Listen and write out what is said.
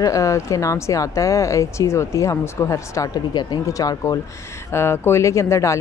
के नाम से आता है, एक चीज़ होती है, हम उसको हर्ब स्टार्टर ही कहते हैं कि चारकोल कोयले के अंदर डालें।